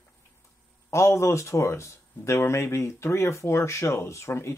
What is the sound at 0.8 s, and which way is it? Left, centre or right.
Speech, left.